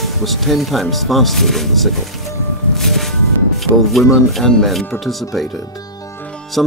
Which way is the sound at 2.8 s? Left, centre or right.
Centre.